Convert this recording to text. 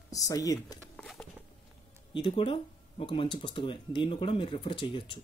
సయ్యద్, ఇది కూడా ఒక మంచి పుస్తకమే, దీన్ని కూడా మీరు రిఫర్ చేయొచ్చు.